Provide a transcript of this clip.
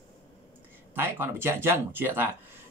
តែគាត់បញ្ជាក់អញ្ចឹងបញ្ជាក់ថា។